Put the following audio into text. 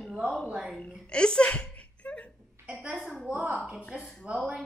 Rolling. Is it? It doesn't walk. It's just rolling.